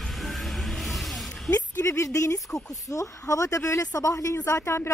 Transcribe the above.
Mis gibi bir deniz kokusu. Havada böyle sabahleyin zaten biraz.